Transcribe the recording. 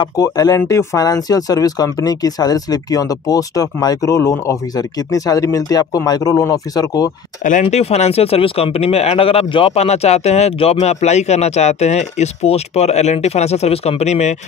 आपको L&T financial service company की salary slip की on the post of micro loan officer। कितनी salary मिलती है आपको micro loan officer को L&T financial service company में। एंड अगर आप जॉब पाना चाहते हैं, जॉब में अप्लाई करना चाहते हैं इस पोस्ट पर L&T financial service company में,